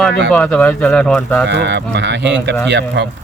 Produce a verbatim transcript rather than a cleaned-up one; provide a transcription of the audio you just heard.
ยมพ่อสบายเจริญพรสาธุ ครับมหาเฮงกระเทียบครับ